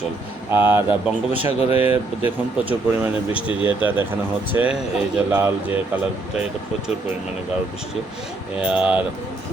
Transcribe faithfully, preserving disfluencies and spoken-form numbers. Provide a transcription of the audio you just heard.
আর বঙ্গোপসাগরে দেখুন প্রচুর পরিমাণে বৃষ্টির ইয়েটা দেখানো হচ্ছে। এই যে লাল যে কালারটা, এটা প্রচুর পরিমাণে গাঢ় বৃষ্টি। আর।